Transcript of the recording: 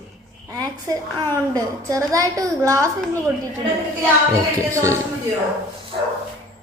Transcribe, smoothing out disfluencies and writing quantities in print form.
Axle ആ ഉണ്ട്, ചെറുതായിട്ട് ഗ്ലാസ് ഒന്ന് പൊട്ടിയിട്ടുണ്ട്. ഓക്കെ, ശരി.